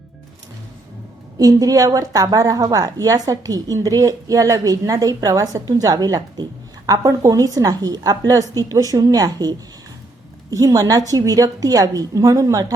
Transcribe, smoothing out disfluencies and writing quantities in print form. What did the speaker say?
इंद्रियावर ताबा राहावा यासाठी इंद्रियाला वेदनादायी प्रवासातून जावे लागते. आपण कोणीच नाही, आपलं अस्तित्व शून्य आहे, ही मनाची विरक्ती यावी म्हणून.